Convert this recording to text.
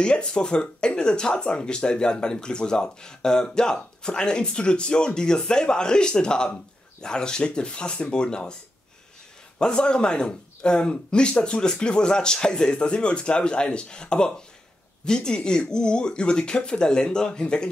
Jetzt vor vollendete Tatsachen gestellt werden bei dem Glyphosat, ja, von einer Institution, die wir selber errichtet haben, ja, das schlägt den fast den Boden aus. Was ist Eure Meinung? Nicht dazu, dass Glyphosat scheiße ist, da sind wir uns, glaube ich, einig. Aber wie die EU über die Köpfe der Länder hinweg